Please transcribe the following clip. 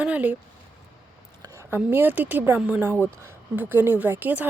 म्हणाले, आम्ही अतिथी ब्राह्मण आहोत. भुकेने व्याकुळ.